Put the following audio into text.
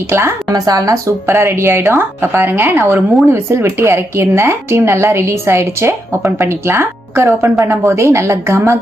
நம்ம சால்னா சூப்பரா ரெடி ஆயிடும். இப்ப பாருங்க, நான் ஒரு 3 விசில் விட்டு இறக்கியிருந்தேன். ஸ்டீம் நல்லா ரிலீஸ் ஆயிடுச்சு. ஓபன் பண்ணிக்கலாம். குக்கர் ஓபன் பண்ணும் போதே நல்லா கம